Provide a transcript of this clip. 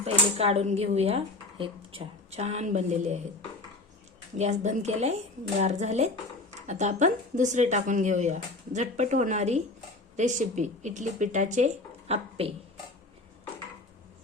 पहिले काढून घेऊया. हे छान छान बनलेले आहेत. गॅस बंद केलाय, गार झाले. आता आपण दुसरे टाकून घेऊया. झटपट होणारी रेसिपी, इडली पिठाचे आप्पे.